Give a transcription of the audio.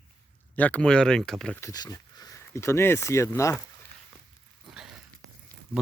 Jak moja ręka praktycznie. I to nie jest jedna, bo